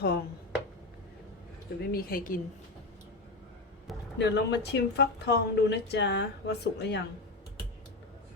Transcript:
ทอง เดี๋ยวไม่มีใครกิน เดี๋ยวลองมาชิมฟักทองดูนะจ๊ะ ว่าสุกหรือยัง